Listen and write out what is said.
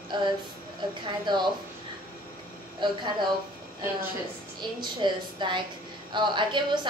As a kind of interest. Interest, like, oh, I give you some.